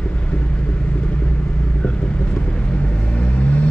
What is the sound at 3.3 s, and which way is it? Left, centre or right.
Vehicle, left.